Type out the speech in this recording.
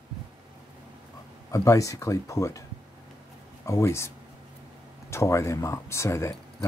I basically always tie them up so that